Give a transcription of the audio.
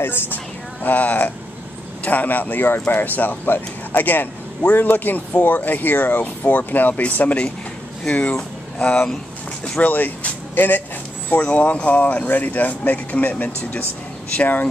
Time out in the yard by herself. But again, we're looking for a hero for Penelope, somebody who is really in it for the long haul and ready to make a commitment to just showering.